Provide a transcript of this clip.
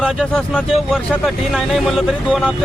राज्य शासनाचे वर्षाकाठी नाही नाही म्हणलं तरी 2 हप्ते.